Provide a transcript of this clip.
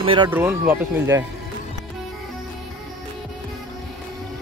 मेरा ड्रोन वापस मिल जाए।